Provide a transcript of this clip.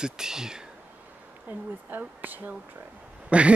City. And without children.